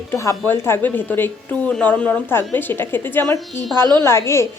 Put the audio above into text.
একটু half boil থাকবে, ভেতরে একটু নরম নরম থাকবে, সেটা খেতে যে আমার কি ভালো লাগে।